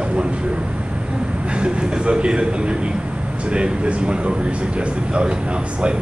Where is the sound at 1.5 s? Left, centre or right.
Right.